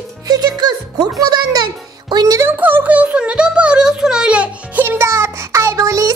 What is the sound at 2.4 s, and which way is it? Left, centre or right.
Music, right.